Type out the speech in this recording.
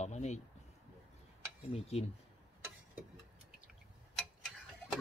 มานี่ ไม่มีกิน